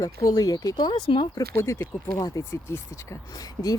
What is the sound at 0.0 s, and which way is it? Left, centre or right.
Speech, left.